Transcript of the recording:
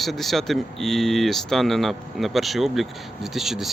10 і стане на перший облік 2010.